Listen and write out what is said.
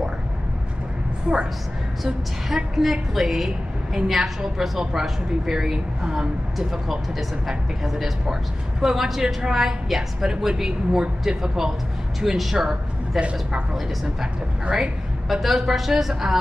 Porous. So technically, a natural bristle brush would be very difficult to disinfect because it is porous. Do I want you to try? Yes, but it would be more difficult to ensure that it was properly disinfected, all right? But those brushes,